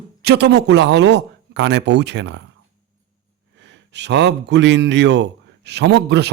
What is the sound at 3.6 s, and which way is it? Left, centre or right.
Speech, right.